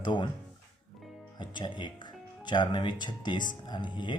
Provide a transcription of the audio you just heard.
2 हातच्या 1, 4 नवे 36 आणि ही.